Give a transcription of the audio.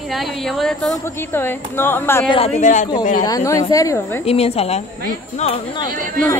Mira, yo llevo de todo un poquito, ¿eh? No, ma, espérate, espérate, espérate. Mira, no, en serio, ¿ves? Y mi ensalada. No, no. No.